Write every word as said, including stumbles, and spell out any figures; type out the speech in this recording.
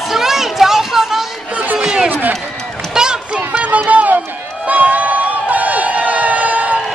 Sweet, also known as the Beam. Bouncing friendly gnome.